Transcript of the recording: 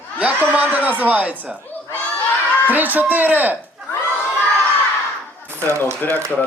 Як команда називається? 3-4! Сцену директора.